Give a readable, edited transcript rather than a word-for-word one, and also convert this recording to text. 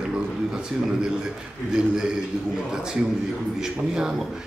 La valutazione delle documentazioni di cui disponiamo.